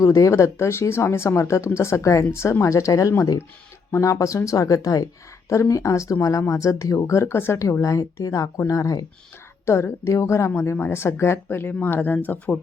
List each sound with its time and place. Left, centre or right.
0.0 s speech: left
7.6 s speech: left
9.6 s a woman's voice: left